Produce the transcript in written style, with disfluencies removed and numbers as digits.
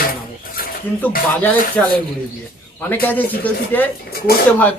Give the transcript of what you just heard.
বানাবো, কিন্তু বাজারের চালের গুঁড়ি দিয়ে। অনেকে আছে চিতই পিঠে করতে ভয়।